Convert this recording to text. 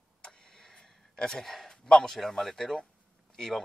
En fin, vamos a ir al maletero y vamos.